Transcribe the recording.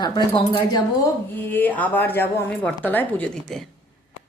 তারপরে গঙ্গায় যাব, গিয়ে আবার যাব আমি বটতলায় পুজো দিতে।